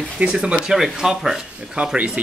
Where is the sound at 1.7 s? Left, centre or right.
Right.